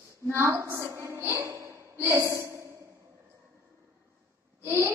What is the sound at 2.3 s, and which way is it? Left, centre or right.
Sigh, right.